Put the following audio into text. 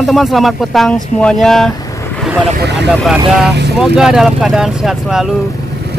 Teman-teman, selamat petang semuanya, dimanapun Anda berada. Semoga dalam keadaan sehat selalu.